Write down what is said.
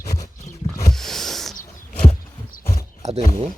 아드님.